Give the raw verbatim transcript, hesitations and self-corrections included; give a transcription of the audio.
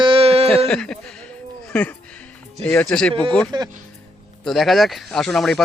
এই হচ্ছে সেই পুকুর। তো দেখা যাক, আসুন আমরা এই।